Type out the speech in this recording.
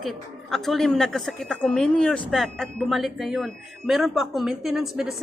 Actually, nagkasakit ako many years back at bumalik ngayon. Meron po ako maintenance medicine.